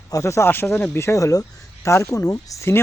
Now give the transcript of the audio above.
অথচ আশ্চর্যজনক বিষয় হলো, তার কোনো সিনেমা।